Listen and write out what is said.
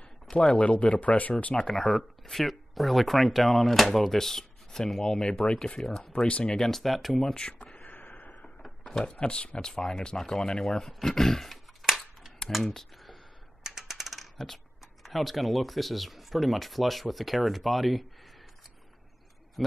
Apply a little bit of pressure. It's not going to hurt if you really crank down on it, although this thin wall may break if you're bracing against that too much. But that's fine. It's not going anywhere. And that's how it's going to look. This is pretty much flush with the carriage body. And